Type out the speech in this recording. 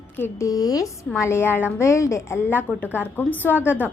Kiddies Malayalam world എല്ലാ കൂട്ടുകാർക്കും സ്വാഗതം.